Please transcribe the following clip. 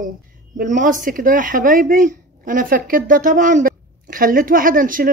بالمقص كده يا حبايبي. أنا فكيت ده طبعا، خليت واحدة نشيل.